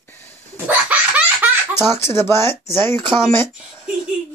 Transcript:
Talk to the butt? Is that your comment?